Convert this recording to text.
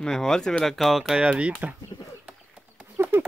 Mejor se hubiera quedado calladita.